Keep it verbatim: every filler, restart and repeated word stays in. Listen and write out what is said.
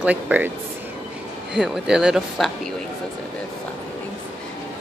Like birds with their little flappy wings. Those are their flappy wings.